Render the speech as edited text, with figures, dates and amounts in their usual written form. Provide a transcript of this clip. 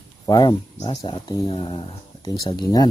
farm, sa ating sagingan.